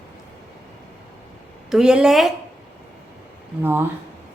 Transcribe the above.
ตู้เย็นเล็ก เนาะ